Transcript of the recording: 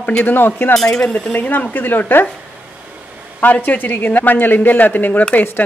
Open ചെയ്ത് നോക്കി നന്നായി വെന്തിട്ടുണ്ടെങ്കിൽ നമുക്കിതിലോട്ട് അരച്ചു വെച്ചിരിക്കുന്ന മഞ്ഞളിൻ്റെ എല്ലാത്തിൻ്റെയും കൂടെ പേസ്റ്റ്.